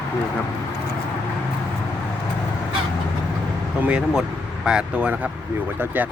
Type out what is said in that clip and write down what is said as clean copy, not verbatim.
นี่ครับ ตัวเมียทั้งหมด 8 ตัวนะครับ อยู่กับเจ้าแจ็ค